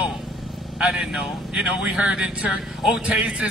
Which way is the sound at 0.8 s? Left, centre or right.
Centre.